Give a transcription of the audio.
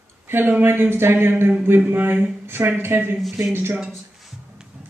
Hello, my name's Daniel and I'm with my friend Kevin playing the drums.